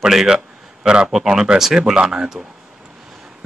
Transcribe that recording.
पड़ेगा अगर आपको अकाउंट में पैसे बुलाना है तो।